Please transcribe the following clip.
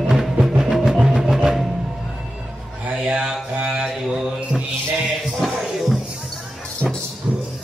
Aya kajun ine payung.